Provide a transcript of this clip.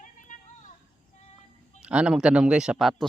Ana magtanom, guys, sapatos.